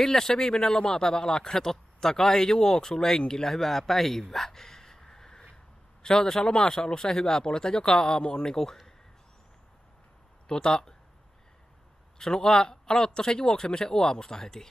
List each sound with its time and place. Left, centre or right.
0.0 s a man's voice: centre
10.5 s a man's voice: centre
12.2 s speech: centre